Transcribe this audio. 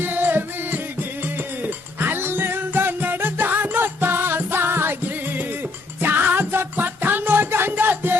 ದೇವಿಗೆ. ಅಲ್ಲಿಂದ ನಡೆದಾನ ತಾಸಾಗಿ ಚಾರ್ಜ ಕೊಟ್ಟನು ಗಂಗಾ.